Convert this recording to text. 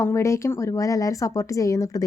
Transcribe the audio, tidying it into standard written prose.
Long വീഡിയോയ്ക്കും ഒരുപോലെ എല്ലാവരും support ചെയ്യുന്നു.